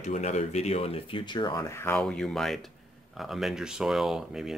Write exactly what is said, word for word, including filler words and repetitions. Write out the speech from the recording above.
Do another video in the future on how you might uh, amend your soil, maybe.